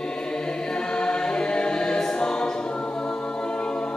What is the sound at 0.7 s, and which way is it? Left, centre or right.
Choir, centre.